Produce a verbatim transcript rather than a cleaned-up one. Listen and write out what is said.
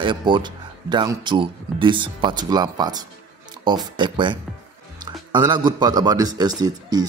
Airport down to this particular part of Epe. Another good part about this estate is